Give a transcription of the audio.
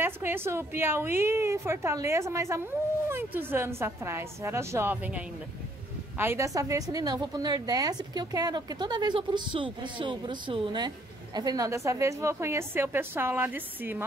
Eu conheço o Piauí, Fortaleza, mas há muitos anos atrás, eu era jovem ainda. Aí dessa vez eu falei, não, vou pro Nordeste porque eu quero, porque toda vez vou pro sul, pro sul, pro sul, né? Aí eu falei, não, dessa vez vou conhecer o pessoal lá de cima.